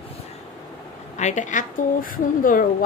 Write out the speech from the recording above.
আর এটা এত সুন্দর।